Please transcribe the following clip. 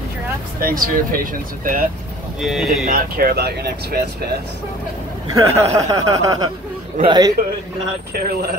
Thanks for your patience with that. Yay. He did not care about your next fast pass. Right? Could not care less.